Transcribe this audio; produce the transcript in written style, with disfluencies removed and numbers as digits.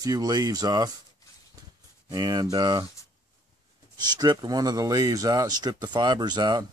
Few leaves off and stripped one of the leaves out, stripped the fibers out.